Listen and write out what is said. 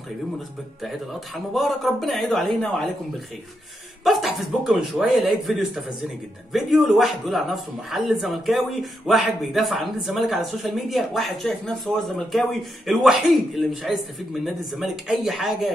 طيبين بمناسبة عيد الأضحى المبارك، ربنا يعيده علينا وعليكم بالخير. بفتح فيسبوك من شوية لقيت فيديو استفزني جدا، فيديو لواحد بيقول على نفسه محلل زملكاوي، واحد بيدافع عن نادي الزمالك على السوشيال ميديا، واحد شايف نفسه هو الزملكاوي الوحيد اللي مش عايز يستفيد من نادي الزمالك اي حاجة.